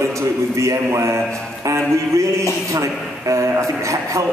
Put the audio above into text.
Into it with VMware, and we really kind of, I think, helped.